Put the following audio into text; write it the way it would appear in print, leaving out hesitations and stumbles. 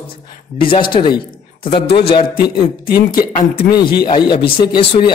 Disaster रही तथा 2003 के अंत में ही आई अभिषेक ऐश्वर्या।